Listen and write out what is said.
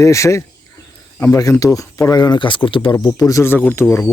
এসে আমরা কিন্তু পরাগায়নের কাজ করতে পারবো, পরিচর্যা করতে পারবো।